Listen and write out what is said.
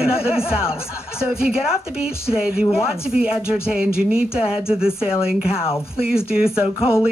Of themselves. So if you get off the beach today and you want to be entertained, you need to head to the Sailing Cow. Please do so. Colleen.